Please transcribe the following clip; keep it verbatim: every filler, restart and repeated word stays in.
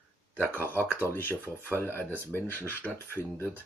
der charakterliche Verfall eines Menschen stattfindet.